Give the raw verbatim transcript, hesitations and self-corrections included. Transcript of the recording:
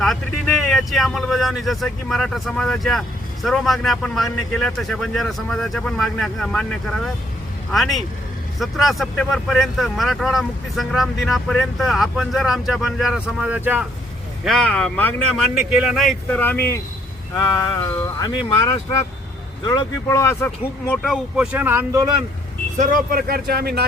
तातडीने याची अंमलबजावणी, जसं की मराठा समाजाच्या सर्व मागण्या आपण मान्य केल्या, तशा बंजारा समाजाच्या पण मागण्या मान्य कराव्यात आणि सतरा सप्टेंबरपर्यंत, मराठवाडा मुक्ती संग्राम दिनापर्यंत आपण जर आमच्या बंजारा समाजाच्या ह्या मागण्या मान्य केल्या नाहीत, तर आम्ही अं, आम्ही महाराष्ट्रात जळो की पळो असं खूप मोठं उपोषण आंदोलन सर्व प्रकारचे आम्ही.